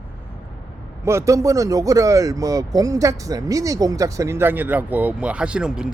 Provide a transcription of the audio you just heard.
뭐 어떤 분은 요거를 뭐 공작선, 미니 공작 선인장이라고 뭐 하시는 분들.